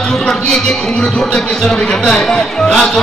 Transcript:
पड़ती है कि उम्र दूर तक किस तरह भी करता है।